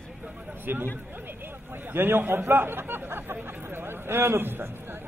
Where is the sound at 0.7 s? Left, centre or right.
Right.